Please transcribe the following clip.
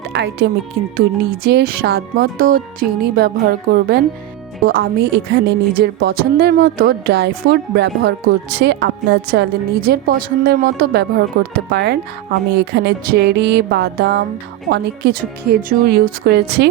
আইটেমে কিন্তু নিজের স্বাদ মতো চিনি ব্যবহার করবেন। তো আমি এখানে নিজের পছন্দের মতো ড্রাই ফ্রুট ব্যবহার করছি, আপনার চাইলে নিজের পছন্দের মতো ব্যবহার করতে পারেন। আমি এখানে চেরি, বাদাম, অনেক কিছু খেজুর ইউজ করেছি।